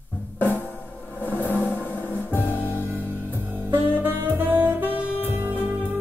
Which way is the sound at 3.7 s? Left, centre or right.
Right.